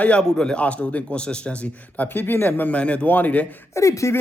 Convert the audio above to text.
ရဖို့အတွက်လည်း Arsenal အသင်း consistency ဒါဖြည်းဖြည်းနဲ့မှန်မှန်နဲ့သွားနေတယ်။အဲ့ဒီဖြည်းဖြည်း